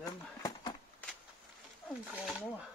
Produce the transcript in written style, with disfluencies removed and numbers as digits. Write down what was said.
Încă unul.